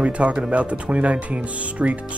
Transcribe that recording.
We'll be talking about the 2019 Street